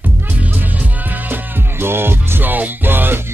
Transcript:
Know I'm talking about.